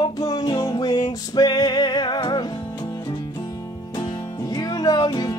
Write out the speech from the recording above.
Open your wingspan. You know you've